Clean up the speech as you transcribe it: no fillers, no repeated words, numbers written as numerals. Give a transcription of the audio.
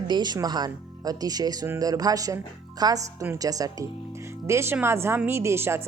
देश महान. अतिशय सुंदर भाषण खास तुमच्यासाठी. देश माझा मी देशाचा.